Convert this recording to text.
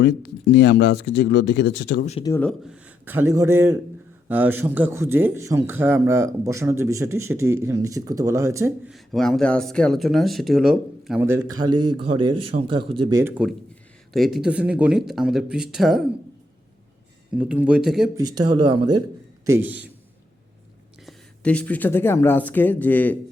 গণিত নিয়ে আমরা আজকে যেগুলো দেখে দেওয়ার চেষ্টা করব সেটি হলো খালি ঘরের সংখ্যা খুঁজে সংখ্যা আমরা বসানোর যে বিষয়টি সেটি এখানে নিশ্চিত করতে বলা হয়েছে। এবং আমাদের আজকে আলোচনা সেটি হলো আমাদের খালি ঘরের সংখ্যা খুঁজে বের করি। তো এই তৃতীয় শ্রেণী গণিত আমাদের পৃষ্ঠা নতুন বই থেকে পৃষ্ঠা হলো আমাদের 23 পৃষ্ঠা থেকে আমরা আজকে যে